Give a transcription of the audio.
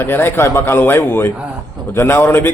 કે રાખ્યા હોય, બકાલું આવ્યું હોય તો જનાવરોને બી.